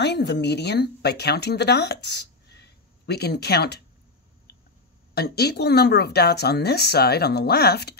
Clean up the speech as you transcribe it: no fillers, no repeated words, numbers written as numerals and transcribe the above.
Find the median by counting the dots. We can count an equal number of dots on this side on the left.